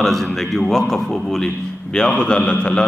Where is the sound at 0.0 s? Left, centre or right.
Centre.